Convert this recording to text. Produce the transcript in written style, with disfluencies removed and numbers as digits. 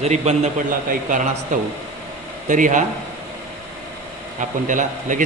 जरी बंद पडला काही कारणास्तव तरी हा आपण त्याला लगेच.